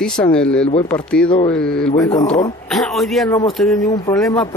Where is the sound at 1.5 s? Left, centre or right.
Centre.